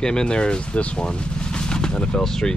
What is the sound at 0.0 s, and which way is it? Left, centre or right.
Speech, centre.